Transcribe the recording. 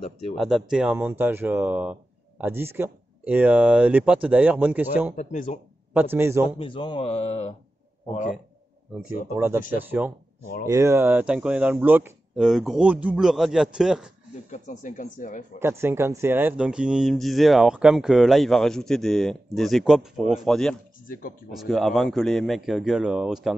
Adapté, ouais. Adapté à un montage à disque. Et les pattes d'ailleurs, bonne question. Ouais, pâte maison. Pâte maison. Pâte maison. Voilà. Ok, pour l'adaptation. Voilà. Et tant qu'on est dans le bloc, gros double radiateur. De 450 CRF. Ouais. 450 CRF. Donc il me disait alors quand même que là il va rajouter des écopes pour refroidir. Des petites écopes qui vont Parce que avant que les mecs gueulent au scandale.